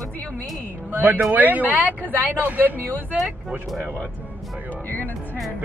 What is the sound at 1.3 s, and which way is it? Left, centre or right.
Speech, right.